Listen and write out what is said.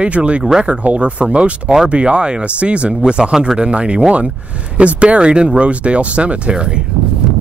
Major League record holder for most RBI in a season with 191, is buried in Rosedale Cemetery.